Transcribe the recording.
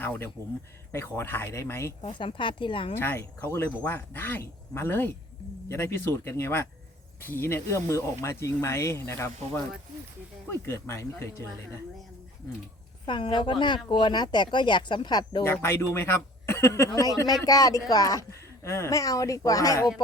เอาเดี๋ยวผมไปขอถ่ายได้ไหม ขอสัมภาษณ์ทีหลัง ใช่เขาก็เลยบอกว่าได้มาเลย จะได้พิสูจน์กันไงว่า ผีเนี่ยเอื้อมมือออกมาจริงไหมนะครับ เพราะว่าก็เกิดมาไม่เคยเจอเลยนะ ฟังแล้วก็น่ากลัวนะ แต่ก็อยากสัมผัสดู อยากไปดูไหมครับ ไม่กล้าดีกว่า เออ ไม่เอาดีกว่าให้โอป